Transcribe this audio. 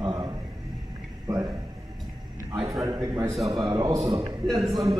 But I try to pick myself out also. And sometimes.